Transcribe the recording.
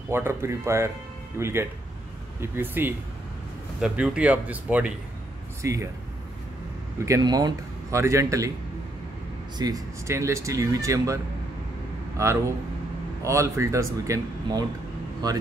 Water purifier you will get. If you see the beauty of this body, see here, we can mount horizontally. See, stainless steel UV chamber, RO, all filters we can mount.